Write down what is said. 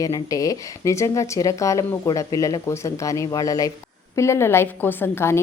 అని అంటే నిజంగా చిరకాలము కూడా పిల్లల కోసం కానీ వాళ్ళ లైఫ్, పిల్లల లైఫ్ కోసం కానీ.